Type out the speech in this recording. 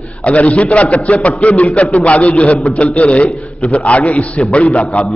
अगर इसी तरह कच्चे पक्के मिलकर तुम आगे जो है चलते रहे तो फिर आगे इससे बड़ी नाकामी।